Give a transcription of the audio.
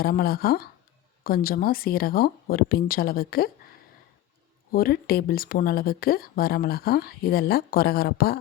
வரமிளகா, கொஞ்சமாக சீரகம் ஒரு பிஞ்ச் அளவுக்கு, ஒரு டேபிள் ஸ்பூன் அளவுக்கு வரமிளகா, இதெல்லாம் கொரகொரப்பாக.